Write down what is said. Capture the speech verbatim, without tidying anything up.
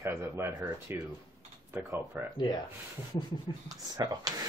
Because it led her to the culprit. Yeah. So.